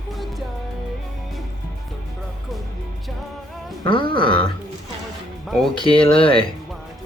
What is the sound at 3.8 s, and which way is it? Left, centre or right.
Speech, centre.